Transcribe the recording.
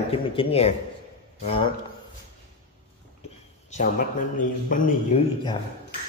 99 ngàn. Đó. Sao mất nó bánh đi dưới vậy trời.